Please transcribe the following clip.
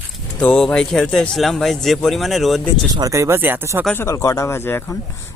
তো ভাই খেলতে এসেছিলাম ভাই, যে পরিমাণে রোদ দিচ্ছে সরকারি বাসে, এত সকাল সকাল কটা বাজে এখন?